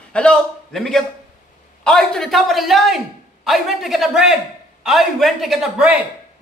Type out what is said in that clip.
Hello? Let me get... I to the top of the line. I went to get the bread. I went to get the bread.